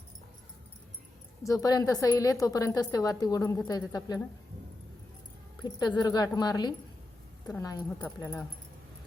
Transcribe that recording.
जोपर्यंत सैल आहे तोपर्यंतच ते वाती ओढून घेता येतात आपल्याला. फिट्ट जर गाठ मारली तर नाही होत आपल्याला.